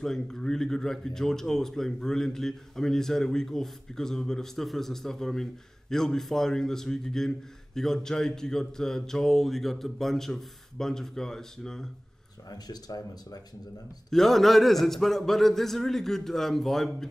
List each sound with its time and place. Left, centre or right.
0.0 s speech: centre
12.4 s speech: left
14.1 s a sound: centre